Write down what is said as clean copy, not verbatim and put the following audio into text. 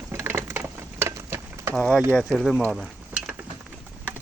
Ağa getirdi malı.